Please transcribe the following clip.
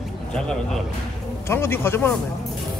잠깐 언제 갈래? 장가 니 가자만 하네.